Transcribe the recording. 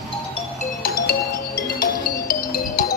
(no speech)